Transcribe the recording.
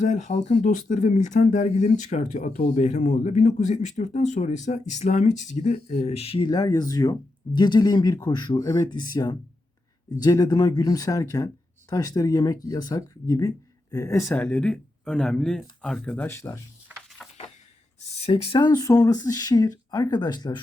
Halkın Dostları ve Militan dergilerini çıkartıyor Ataol Behramoğlu. 1974'ten sonra ise İslami çizgide şiirler yazıyor. Geceleyin Bir Koşu, Evet İsyan, Celladıma Gülümserken, Taşları Yemek Yasak gibi eserleri önemli arkadaşlar. 80 sonrası şiir arkadaşlar.